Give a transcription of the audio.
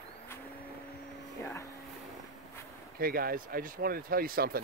Yeah. Okay, guys, I just wanted to tell you something.